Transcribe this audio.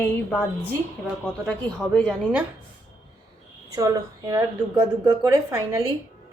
এই বাজছি, এবার কতটা কি হবে জানি না। চলো এবার দুগ্গা দুগ্গা করে ফাইনালি।